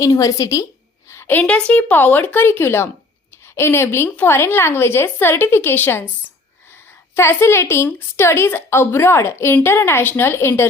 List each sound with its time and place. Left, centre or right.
0.0 s a woman's voice: left
1.3 s a woman's voice: centre